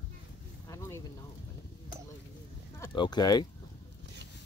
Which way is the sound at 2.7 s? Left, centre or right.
Centre.